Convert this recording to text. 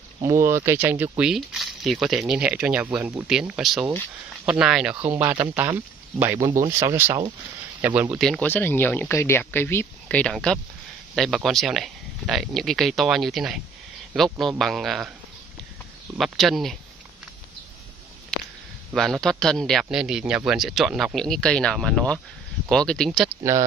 Mua cây chanh tứ quý thì có thể liên hệ cho nhà vườn Vũ Tiến qua số hotline là 0388 744 666. Nhà vườn Vũ Tiến có rất là nhiều những cây đẹp, cây VIP, cây đẳng cấp. Đây bà con xem này. Đấy, những cái cây to như thế này, gốc nó bằng bắp chân này và nó thoát thân đẹp nên thì nhà vườn sẽ chọn lọc những cái cây nào mà nó có cái tính chất.